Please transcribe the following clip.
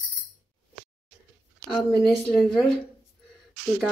अब मैंने सिलेंडर निकाल।